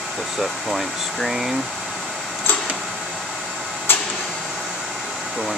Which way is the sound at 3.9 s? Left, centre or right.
Left.